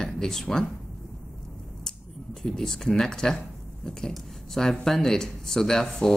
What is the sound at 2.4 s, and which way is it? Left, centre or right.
Speech, centre.